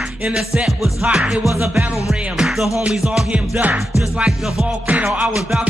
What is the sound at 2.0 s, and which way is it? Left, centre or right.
Music, centre.